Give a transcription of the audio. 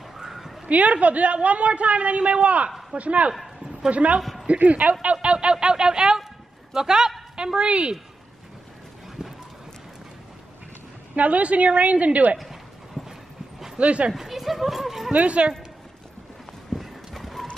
Beautiful. Do that one more time and then you may walk. Push him out. Push him out. Out, out, out, out, out, out, out. Look up and breathe. Now loosen your reins and do it. Looser. Looser.